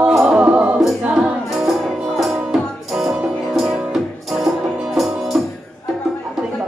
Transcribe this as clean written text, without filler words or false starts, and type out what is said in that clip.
All the time. I think